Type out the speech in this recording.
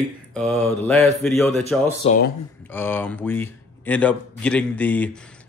The last video that y'all saw, we end up getting the